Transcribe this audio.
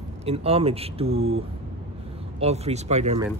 In homage to all three Spider-Men.